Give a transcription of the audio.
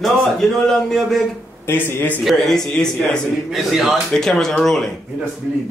No, you know long me a beg. AC, AC, AC, AC, AC. AC on. The cameras are rolling. You just believe.